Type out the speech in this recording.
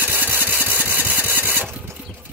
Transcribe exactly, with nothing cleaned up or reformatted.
(no speech)